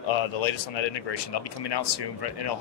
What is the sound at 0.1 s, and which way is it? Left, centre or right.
A man's voice, left.